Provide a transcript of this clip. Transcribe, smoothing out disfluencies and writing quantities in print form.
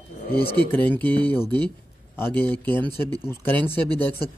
ये इसकी क्रैंकी होगी, आगे कैम से भी, उस क्रैंक से भी देख सकते।